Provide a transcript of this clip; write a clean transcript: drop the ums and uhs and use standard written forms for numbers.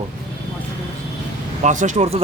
65 वर्सां.